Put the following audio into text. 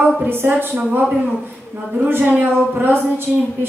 Prisrčno vabimo na druženje ob prazničnih.